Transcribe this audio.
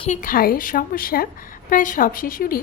ঘায়ের সমস্যা প্রায় সব শিশুরই।